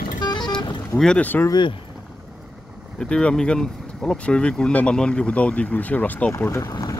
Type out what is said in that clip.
We had a survey. Ete ami khan olop survey kurina manu khan ke huda hudi kurise rasta opor te.